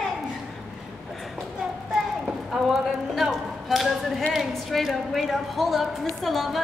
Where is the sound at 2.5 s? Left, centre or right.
Centre.